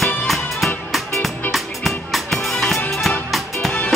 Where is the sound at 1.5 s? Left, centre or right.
Centre.